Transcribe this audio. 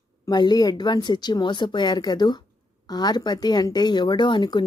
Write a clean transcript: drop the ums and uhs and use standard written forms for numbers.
మళ్ళీ అడ్వాన్స్ ఇచ్చి మోసపోయారు కదూ. ఆర్పతి అంటే ఎవడో అనుకున్నా.